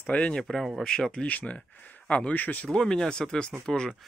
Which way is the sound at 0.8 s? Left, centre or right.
Centre.